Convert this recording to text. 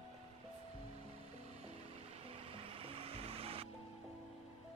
(no speech)